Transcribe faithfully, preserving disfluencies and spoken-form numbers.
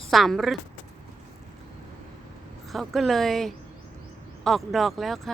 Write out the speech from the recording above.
สามฤดู เขาก็เลย ออกดอกแล้วค่ะ